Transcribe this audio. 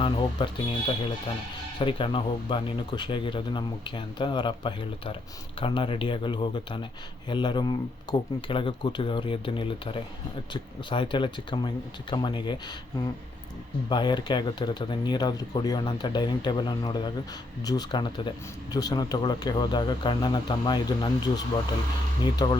ನಾನು ಹೋಗಿ ಬರ್ತೀನಿ ಅಂತ ಹೇಳುತ್ತಾನೆ. ಸರಿ ಕರ್ಣ, ಹೋಗಿ ಬಾ, ನೀನು ಖುಷಿಯಾಗಿರೋದು ನಮ್ಮ ಮುಖ್ಯ ಅಂತ ಅವರಪ್ಪ ಹೇಳುತ್ತಾರೆ. ಕರ್ಣ ರೆಡಿಯಾಗಲು ಹೋಗುತ್ತಾನೆ. ಎಲ್ಲರೂ ಕೆಳಗೆ ಕೂತಿದ್ದವರು ಎದ್ದು ನಿಲ್ಲುತ್ತಾರೆ. ಸಾಹಿತ್ಯಳ ಚಿಕ್ಕಮ್ಮನಿಗೆ ಬಾಯಾರಿಕೆ ಆಗುತ್ತಿರುತ್ತದೆ. ನೀರಾದರೂ ಕುಡಿಯೋಣ ಅಂತ ಡೈನಿಂಗ್ ಟೇಬಲನ್ನು ನೋಡಿದಾಗ ಜ್ಯೂಸ್ ಕಾಣುತ್ತದೆ. ಜ್ಯೂಸನ್ನು ತಗೊಳ್ಳೋಕ್ಕೆ ಹೋದಾಗ ಕರ್ಣನ ತಮ್ಮ, ಇದು ನನ್ನ ಜ್ಯೂಸ್ ಬಾಟಲ್, ನೀ ತಗೊಳ್ಳೋ.